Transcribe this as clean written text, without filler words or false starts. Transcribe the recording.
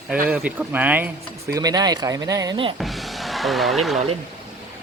เออ ผิดกฎหมาย ซื้อไม่ได้ขายไม่ได้นะเนี่ย ล้อเล่นล้อเล่น